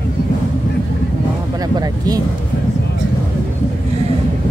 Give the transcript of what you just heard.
Vamos a poner por aquí.